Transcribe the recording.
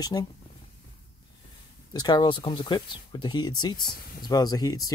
This car also comes equipped with the heated seats as well as the heated steering.